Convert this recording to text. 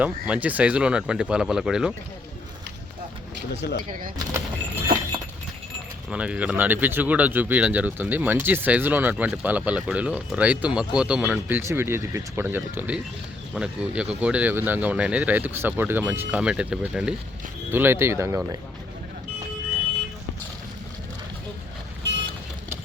మంచి సైజులో ఉన్నటువంటి పాలపల్ల కోడెలు మనకి ఇక్కడ నడిపించి కూడా చూపించడం జరుగుతుంది. మంచి సైజులో ఉన్నటువంటి పాలపల్ల కోడెలు రైతు మక్కువతో మనం పిలిచి వీడియో తీపించుకోవడం జరుగుతుంది. మనకు ఈ యొక్క కోడెలు ఏ విధంగా ఉన్నాయనేది రైతుకు సపోర్ట్గా మంచి కామెంట్ అయితే పెట్టండి. దూళ్ళు అయితే ఈ విధంగా ఉన్నాయి.